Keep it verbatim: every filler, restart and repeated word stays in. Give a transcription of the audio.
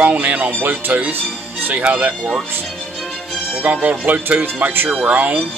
Phone in on Bluetooth, see how that works. We're gonna go to Bluetooth and make sure we're on.